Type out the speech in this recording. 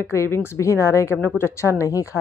Cravings भी ना रहे कि हमने कुछ अच्छा नहीं खाया।